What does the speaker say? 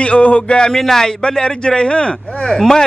Oo hogaaminay bal eri jiray. Ma.